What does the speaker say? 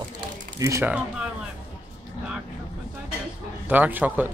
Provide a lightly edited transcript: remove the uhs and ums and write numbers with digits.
You show. Highlight. Dark chocolate digestive. Dark chocolate.